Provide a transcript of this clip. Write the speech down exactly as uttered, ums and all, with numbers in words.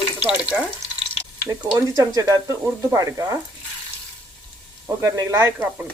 ಪಾಡ್ಕ. Neck ಒಂಜಿ ಚಮಚದಾತ್ ಉರ್ದು ಪಾಡ್ಕ. ಒಗ್ಗರಣೆಗೆ ಲಾಯಕ್ ಆಪುಂಡು.